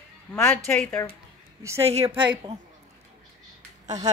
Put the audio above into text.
My teeth are, you see here, people? I